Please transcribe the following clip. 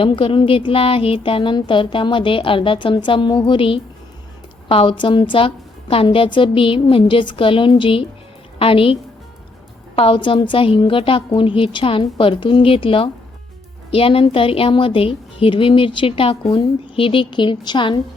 गरम करून घेतला आहे. त्यानंतर त्यामध्ये अर्धा चमचा मोहरी, पाव चमचा कांद्याचं बी म्हणजेच कलोंजी आणि पाव चमचा हिंग टाकून हे छान परतून घेतलं. यानंतर यामध्ये हिरवी मिरची टाकून ही देखील छान.